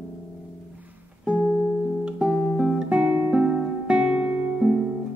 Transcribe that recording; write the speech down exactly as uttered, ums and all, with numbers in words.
(no speech)